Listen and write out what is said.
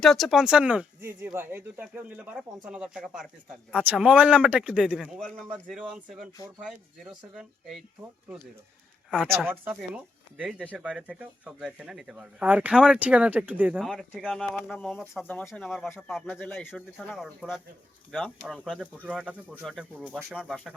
এটা হচ্ছে 55-র। জি জি ভাই, এই দুটা কেউ নিলে পারে 55,000 টাকা পার পিস থাকবে। আচ্ছা, মোবাইল নাম্বারটা একটু দিয়ে দিবেন। Mobile number 01745078420। আচ্ছা। হোয়াটসঅ্যাপ, ইমো, দেশ দেশের বাইরে থেকেও সব জায়গা থেকে নিতে পারবে। আর খামারের ঠিকানাটা একটু দিয়ে দেন। আমার ঠিকানা, আমার নাম মোহাম্মদ সাদ্দাম হোসেন, আমার বাসা পাবনা জেলা ঈশ্বরদী থানা অরণখোলা গ্রাম। অরণখোলাতে পশুরহাট আছে, পশুরহাটের পূর্ব পাশে আমার বাসা।